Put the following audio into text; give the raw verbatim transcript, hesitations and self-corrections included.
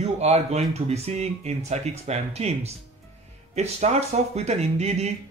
You are going to be seeing in Psychic Spam teams. It starts off with an Indeedee.